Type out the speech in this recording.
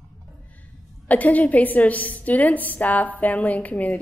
Attention Pacers students, staff, family, and community.